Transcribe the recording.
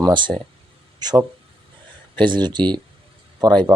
আছে, সব ফেসিলিটি পৰাই।